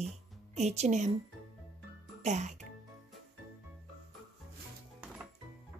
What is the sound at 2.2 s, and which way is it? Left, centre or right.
Speech, right.